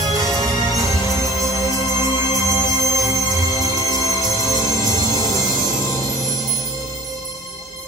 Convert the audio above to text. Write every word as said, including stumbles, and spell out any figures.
(no speech)